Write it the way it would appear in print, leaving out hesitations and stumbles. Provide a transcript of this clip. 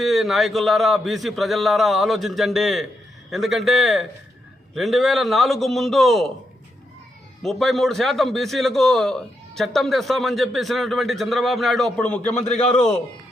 నాయకులారా, బీసీ ప్రజలారా ఆలోచించండి. ఎందుకంటే 2004 ముందు 33% బీసీలకు చట్టం తెస్తామని చెప్పేసినటువంటి చంద్రబాబు నాయుడు అప్పుడు ముఖ్యమంత్రి గారు.